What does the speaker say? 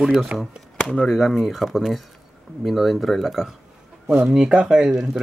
Curioso, un origami japonés vino dentro de la caja. Bueno, ni caja es dentro.